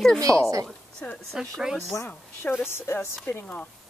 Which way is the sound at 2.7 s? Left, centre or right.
Left.